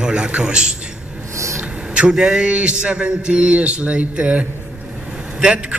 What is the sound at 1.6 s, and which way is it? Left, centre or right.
A man's voice, centre.